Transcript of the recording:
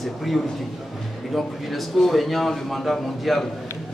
Ses priorités. Et donc l'UNESCO ayant le mandat mondial.